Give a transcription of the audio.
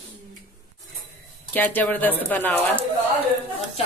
क्या जबरदस्त बना हुआ है।